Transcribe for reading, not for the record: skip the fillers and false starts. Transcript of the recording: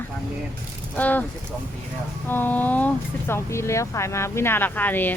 ทางนี้ เออ 12 ปีแล้ว อ๋อ12 ปีแล้วขายมาวินาราคาเนี่ย